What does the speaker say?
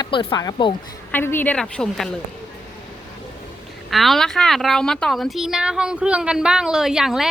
เปิดฝากระโปรงให้พี่ๆได้รับชมกันเลย เอาละค่ะ เรามาต่อกันที่หน้าห้องเครื่องกันบ้างเลยอย่างแรก